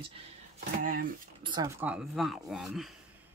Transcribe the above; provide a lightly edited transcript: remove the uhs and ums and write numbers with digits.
So I've got that one.